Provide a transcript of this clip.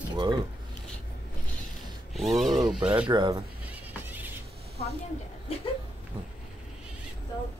Whoa. Whoa, bad driving. Calm down, Dad. Don't.